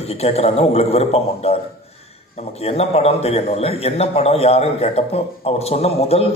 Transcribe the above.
கேட்குறாங்க, உங்களுக்கு விருப்பம் உண்டாரு. நமக்கு என்ன படம் தெரியணும்ல, என்ன படம் யாருன்னு கேட்டப்போ அவர் சொன்ன முதல்